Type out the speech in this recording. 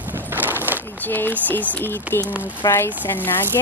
Jace is eating fries and nuggets.